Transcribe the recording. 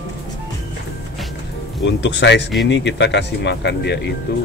Untuk size gini kita kasih makan dia itu